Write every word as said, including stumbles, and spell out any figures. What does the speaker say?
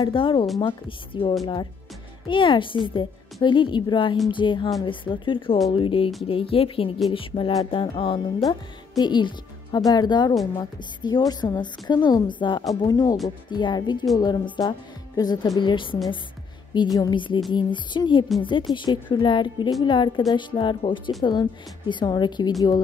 Haberdar olmak istiyorlar. Eğer siz de Halil İbrahim Ceyhan ve Sıla Türkoğlu ile ilgili yepyeni gelişmelerden anında ve ilk haberdar olmak istiyorsanız kanalımıza abone olup diğer videolarımıza göz atabilirsiniz. Videomu izlediğiniz için hepinize teşekkürler. Güle güle arkadaşlar. Hoşça kalın. Bir sonraki videolarda.